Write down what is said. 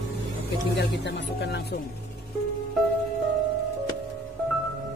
Oke, tinggal kita masukkan langsung.